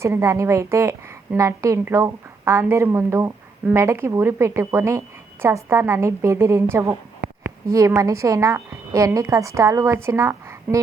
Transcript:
దానివైతే నట్టింట్లో అందరి ముందు మెడకి ఊరి పెట్టుకొని చస్తానని బెదిరించవు. ఏ మనిషి అయినా ఎన్ని కష్టాలు వచ్చినా.